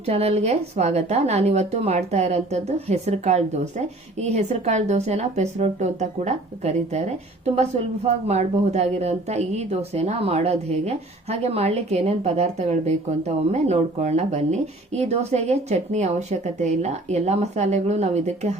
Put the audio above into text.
ಚಾನಲ್ಗೆ ಸ್ವಾಗತ. ನಾನಿವತ್ತು ಮಾಡ್ತಾ ಇರೋಂಥದ್ದು ಹೆಸರು ಕಾಳು ದೋಸೆ. ಈ ಹೆಸರು ಕಾಳು ದೋಸೆನ ಪೆಸರೊಟ್ಟು ಅಂತ ಕೂಡ ಕರೀತಾರೆ. ತುಂಬ ಸುಲಭವಾಗಿ ಮಾಡಬಹುದಾಗಿರೋಂಥ ಈ ದೋಸೆನ ಮಾಡೋದು ಹೇಗೆ, ಹಾಗೆ ಮಾಡಲಿಕ್ಕೆ ಏನೇನು ಪದಾರ್ಥಗಳು ಬೇಕು ಅಂತ ಒಮ್ಮೆ ನೋಡ್ಕೊಳ್ಳೋಣ ಬನ್ನಿ. ಈ ದೋಸೆಗೆ ಚಟ್ನಿ ಅವಶ್ಯಕತೆ ಇಲ್ಲ. ಎಲ್ಲ ಮಸಾಲೆಗಳು ನಾವು ಇದಕ್ಕೆ.